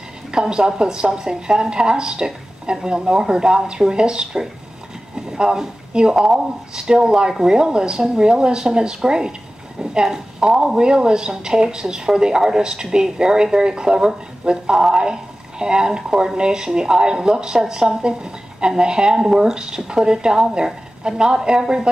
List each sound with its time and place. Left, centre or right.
0.3 s speech: centre